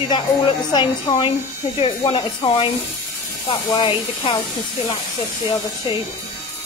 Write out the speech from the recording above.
Do that all at the same time. They do it one at a time. That way the cows can still access the other two.